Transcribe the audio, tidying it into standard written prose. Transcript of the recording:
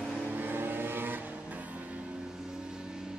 (no speech)